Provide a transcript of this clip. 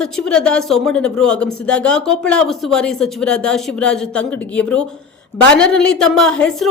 ಸಚಿವರಾದ ಸೋಮಣ್ಣನವರು ಆಗಮಿಸಿದಾಗ ಕೊಪ್ಪಳ ಉಸ್ತುವಾರಿ ಸಚಿವರಾದ ಶಿವರಾಜ್ ತಂಗಡಗಿಯವರು ಬ್ಯಾನರ್ನಲ್ಲಿ ತಮ್ಮ ಹೆಸರು.